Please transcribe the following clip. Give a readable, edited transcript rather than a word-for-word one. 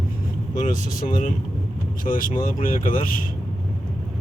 Burası sanırım çalışmalar buraya kadar.